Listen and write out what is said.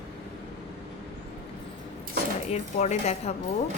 আচ্ছা, এরপরে দেখাবো।